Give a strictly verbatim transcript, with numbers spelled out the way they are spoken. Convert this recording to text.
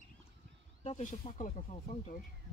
Dat is het makkelijke van foto's.